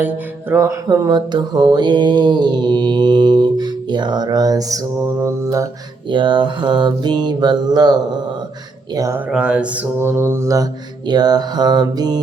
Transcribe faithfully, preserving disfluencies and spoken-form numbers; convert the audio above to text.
রহমত হয়ে। ইয়া রাসূলুল্লাহ, ইয়া হাবিবাল্লাহ, ইয়া রাসূলুল্লাহ, ইয়া হাবিব।